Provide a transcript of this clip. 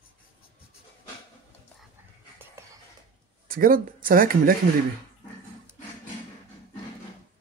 تقرد صافي، كملي كملي به.